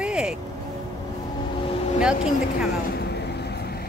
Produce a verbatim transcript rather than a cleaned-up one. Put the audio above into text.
Quick. Milking the camel.